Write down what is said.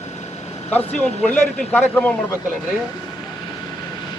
ಕರ್ಸಿ ಒಂದು ಒಳ್ಳೆ ರೀತಿಯಲ್ಲಿ ಕಾರ್ಯಕ್ರಮ ಮಾಡ್ಬೇಕಲ್ಲೇನ್ರಿ?